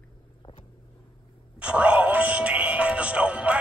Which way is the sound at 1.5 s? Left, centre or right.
Right.